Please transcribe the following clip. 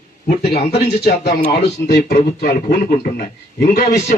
పూర్తిగా అంతరించి చేద్దామన్న ఆలోచనతో ఈ ప్రభుత్వాలు పూనుకుంటున్నాయి. ఇంకో విషయం.